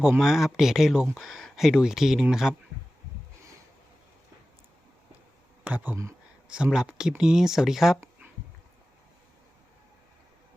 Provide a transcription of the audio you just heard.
ผมมาอัปเดตให้ลงให้ดูอีกทีหนึ่งนะครับ ครับผมสำหรับคลิปนี้สวัสดีครับ